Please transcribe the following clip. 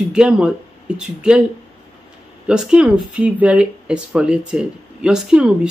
Your skin will feel very exfoliated. Your skin will be.